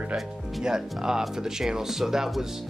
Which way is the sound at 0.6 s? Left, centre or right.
Centre.